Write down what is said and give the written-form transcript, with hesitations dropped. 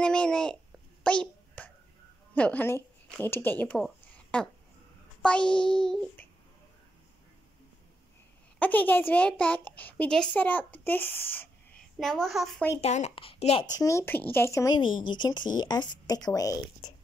In a minute. Beep. No, honey, you need to get your paw. Oh. Beep. Okay, guys, we're back. We just set up this. Now we're halfway done. Let me put you guys somewhere where you can see us decorate.